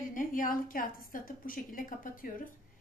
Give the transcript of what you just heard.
Yağlı kağıt ıslatıp bu şekilde kapatıyoruz.